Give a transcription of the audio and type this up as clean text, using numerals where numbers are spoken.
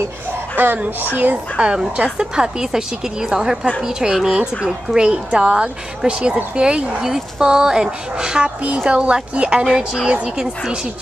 She is just a puppy, so she could use all her puppy training to be a great dog, but she has a very youthful and happy-go-lucky energy. As you can see, she